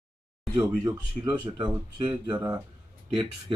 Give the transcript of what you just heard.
যে অভিযোগ ছিল সেটা হচ্ছে যারা টেট ফেল।